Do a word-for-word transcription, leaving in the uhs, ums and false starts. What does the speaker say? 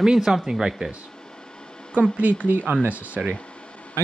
I mean, something like this. Completely unnecessary.